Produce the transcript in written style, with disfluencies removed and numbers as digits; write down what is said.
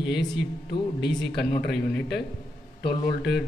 AC to DC converter unit, 12 volt.